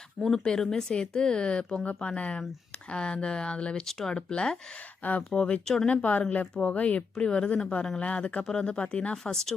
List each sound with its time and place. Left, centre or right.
0.2 s speech: centre
3.8 s speech: centre
5.9 s speech: left
9.3 s speech: centre